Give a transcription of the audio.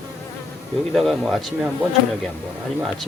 여기다가 뭐 아침에 한 번, 저녁에 한 번, 아니면 아침.